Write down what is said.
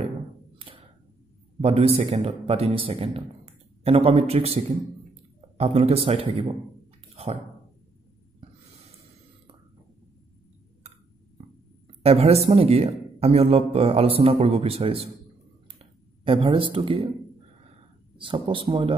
বা 2 ছেকেণ্ডত বা 3 ছেকেণ্ডত। এনেকুৱা আমি ট্ৰিক শিকিম, আপোনালোকে চাই থাকিব। হয়, এভাৰেজ মানে কি আমি অলপ আলোচনা কৰিব বিচাৰিছোঁ। এভাৰেজটো কি? ছাপ'জ মই এটা